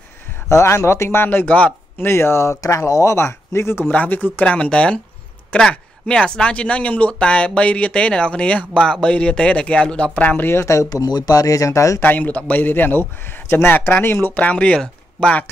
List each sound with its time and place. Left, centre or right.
0.5 s speech: left; by 2.0 s centre
2.0 s speech: left
3.9 s speech: left
12.0 s speech: left